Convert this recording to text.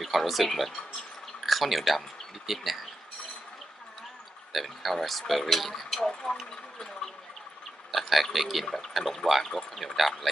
มีความรู้สึกเหมือน ข้าวเหนียวดำนิดๆนะฮะ แต่เป็นข้าวไรซ์เบอร์รี่นะ ถ้าใครเคยกินแบบขนมหวานพวกข้าวเหนียวดำอะไร